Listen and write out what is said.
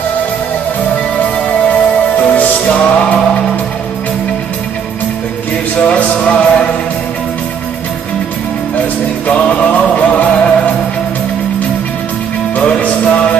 The star that gives us light has been gone a while, but it's not.